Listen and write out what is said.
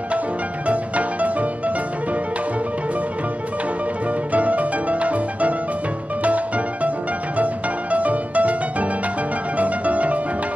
(no speech)